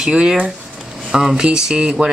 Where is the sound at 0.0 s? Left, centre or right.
Centre.